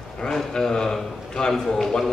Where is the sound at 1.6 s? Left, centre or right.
Centre.